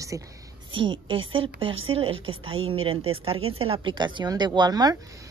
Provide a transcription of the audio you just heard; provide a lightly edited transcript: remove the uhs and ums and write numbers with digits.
Sí, es el Persil el que está ahí. Miren, descárguense la aplicación de Walmart.